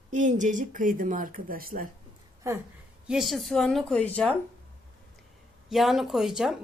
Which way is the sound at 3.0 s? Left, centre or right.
Centre.